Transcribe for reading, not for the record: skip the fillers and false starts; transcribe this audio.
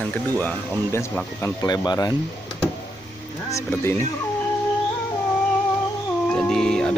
Yang kedua, Om Dens melakukan pelebaran seperti ini. Jadi ada